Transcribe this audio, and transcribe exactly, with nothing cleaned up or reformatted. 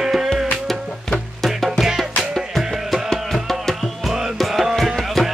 One more.